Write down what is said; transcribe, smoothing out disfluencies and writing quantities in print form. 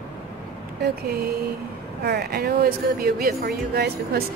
Okay, alright, I know it's gonna be weird for you guys because